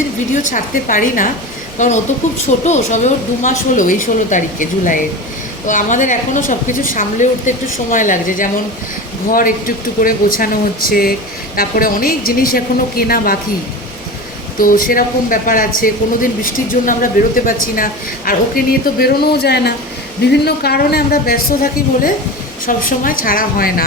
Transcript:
Video ছাড়তে পারি না, কারণ ও তো খুব ছোটো, সবে ওর 2 মাস হলো এই 16 তারিখে জুলাইয়ের। তো আমাদের এখনও সব কিছু সামলে উঠতে একটু সময় লাগছে, যেমন ঘর একটু একটু করে গোছানো হচ্ছে, তারপরে অনেক জিনিস এখনও কেনা বাকি, তো সেরকম ব্যাপার আছে। কোনো দিন বৃষ্টির জন্য আমরা বেরোতে পারছি না, আর ওকে নিয়ে তো বেরোনোও যায় না। বিভিন্ন কারণে আমরা ব্যস্ত থাকি বলে সব সময় ছাড়া হয় না।